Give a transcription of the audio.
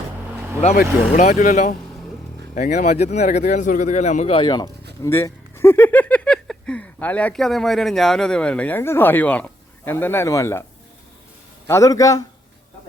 വിടാൻ പറ്റുമോ? വിടാൻ പറ്റൂലല്ലോ. എങ്ങനെ മജ്ജത്ത് നരകത്തേക്കാളും സ്വർഗത്തേക്കാളും നമുക്ക് കായ് വേണം. എന്തേ അളിയാക്കി അതേമാതിരിയാണ്, ഞാനും അതേമാതിരിയാണ്. ഞങ്ങൾക്ക് കായ് വേണം, എന്തെന്നെ ആയാലും വേണ്ടില്ല. അതെടുക്ക.